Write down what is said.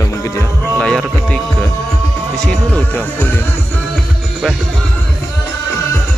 Mungkin ya, layar ketiga. Di sini loh udah full ya. Weh.